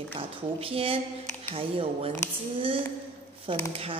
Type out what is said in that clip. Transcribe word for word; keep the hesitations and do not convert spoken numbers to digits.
把图片还有文字分开。